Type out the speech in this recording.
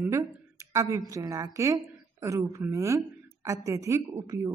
अभिप्रेरणा के रूप में अत्यधिक उपयोग।